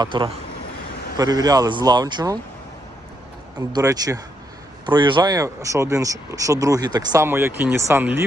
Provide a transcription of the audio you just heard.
Перевіряли з лаунчером. До речі, проїжджає що один, що другий, так само, як і Nissan Leaf.